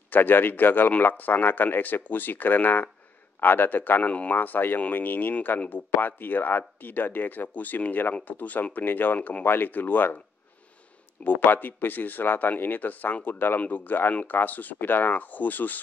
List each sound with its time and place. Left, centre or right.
0.1 s speech: left
4.1 s speech: left
4.4 s speech: left
11.2 s speech: left